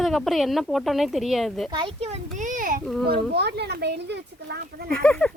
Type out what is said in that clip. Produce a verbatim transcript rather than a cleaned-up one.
அதுக்கப்புறம் என்ன போட்டோன்னே தெரியாது. கல்கி வந்து ஒரு போர்டில் நம்ம எழுதி வச்சுக்கலாம், அப்பதான் ஞாபகம்.